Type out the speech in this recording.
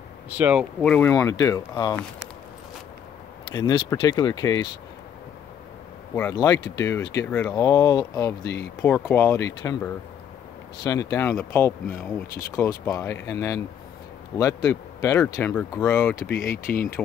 So what do we want to do? In this particular case, what I'd like to do is get rid of all of the poor quality timber, send it down to the pulp mill, which is close by, and then let the better timber grow to be 18,